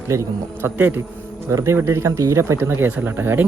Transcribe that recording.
വീട്ടിലിരിക്കുമ്പോൾ. സത്യമായിട്ട് വെറുതെ വീട്ടിലിരിക്കാൻ തീരെ പറ്റുന്ന കേസല്ല കേട്ടോ. എവിടെയും.